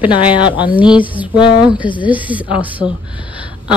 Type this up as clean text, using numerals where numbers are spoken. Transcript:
Keep an eye out on these as well, because this is also